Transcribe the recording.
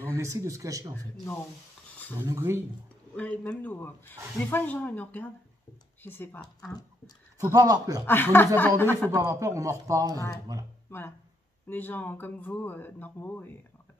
On essaie de se cacher en fait. Non. On nous grille. Ouais, même nous. Des fois, les gens ils nous regardent. Je sais pas. Hein. Faut pas avoir peur. Faut nous aborder, faut pas avoir peur, on mord pas. Ouais. Voilà. Voilà. Les gens comme vous, normaux. Et.